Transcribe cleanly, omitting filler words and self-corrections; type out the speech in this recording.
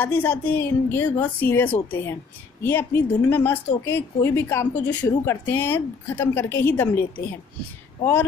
साथ ही साथ ही ये बहुत सीरियस होते हैं। ये अपनी धुन में मस्त होके कोई भी काम को जो शुरू करते हैं ख़त्म करके ही दम लेते हैं। और।